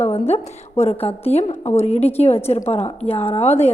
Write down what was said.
வந்து ஒரு கத்தியும் ஒரு இடுக்கியும் வச்சுருப்பாராம். யாராவது.